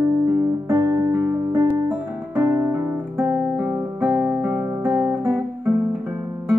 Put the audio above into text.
(no speech)